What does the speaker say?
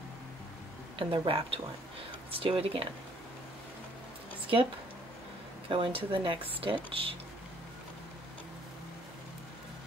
and the wrapped one. Let's do it again. Skip, go into the next stitch.